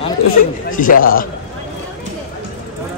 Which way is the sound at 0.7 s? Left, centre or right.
Left.